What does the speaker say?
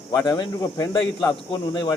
వాటి అవన్నీ కూడా పెండ ఇట్లా అతుక్కొని ఉన్నాయి.